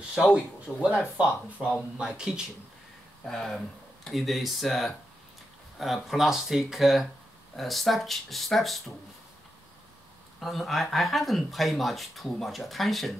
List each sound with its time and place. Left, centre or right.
0.1 s speech: centre
0.7 s speech: centre
3.3 s speech: centre
10.4 s speech: centre